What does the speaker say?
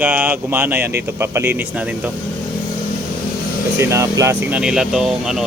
Gumana yan dito, papalinis natin to. Kasi na-flashing na nila tong ano.